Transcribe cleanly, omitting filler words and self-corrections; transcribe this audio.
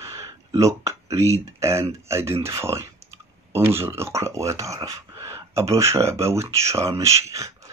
Look, read and identify. انظر، اقرأ وتعرف. A brochure about شرم الشيخ.